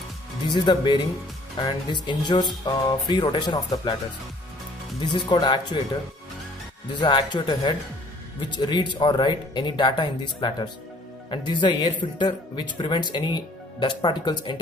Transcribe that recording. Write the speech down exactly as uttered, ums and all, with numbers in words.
This is the bearing, and this ensures uh, free rotation of the platters. This is called actuator. This is the actuator head which reads or writes any data in these platters. And this is the air filter which prevents any dust particles entering.